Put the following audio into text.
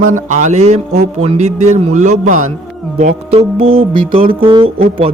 আলেম ও পণ্ডিতদের মূল্যবান বক্তব্য, বিতর্ক ও।